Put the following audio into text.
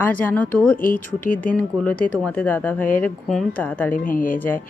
আর জানো তো, এই ছুটির দিনগুলোতে তোমাদের দাদাভাইয়ের ঘুম তাড়াতাড়ি ভেঙে যায়।